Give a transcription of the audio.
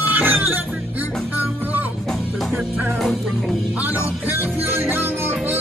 Let the good time roll. The good time roll. I don't care if you're young or old.